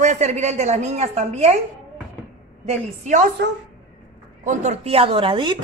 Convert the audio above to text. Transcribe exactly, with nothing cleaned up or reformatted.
Voy a servir el de las niñas también. Delicioso. Con tortilla doradita.